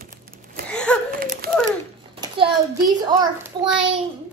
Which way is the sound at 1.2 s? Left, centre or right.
Right.